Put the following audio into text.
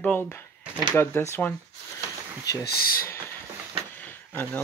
Bulb, I got this one, which is an